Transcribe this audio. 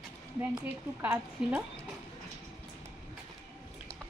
ব্যাংকে একটু কাজ ছিল।